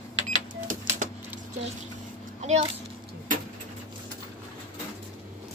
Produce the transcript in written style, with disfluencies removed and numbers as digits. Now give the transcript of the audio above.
Cheers. Adios.